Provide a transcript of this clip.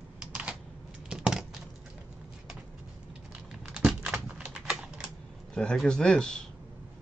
The heck is this?